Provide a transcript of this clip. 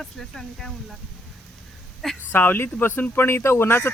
बसले आणि काय ऊन लागतं. सावलीत बसून पण इथं उन्हाचं.